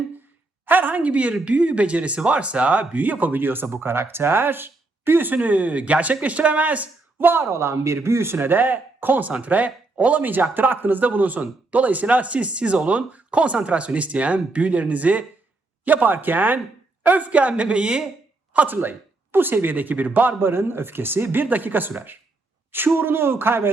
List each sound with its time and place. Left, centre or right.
0.6 s speech: right
7.2 s speech: right
7.4 s speech: right; by 18.0 s centre
18.5 s speech: right
20.5 s speech: right